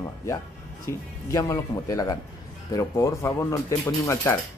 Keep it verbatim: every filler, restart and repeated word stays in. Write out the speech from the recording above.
¿Ya? ¿Sí? Llámalo como te dé la gana. Pero por favor no le ten ni un altar.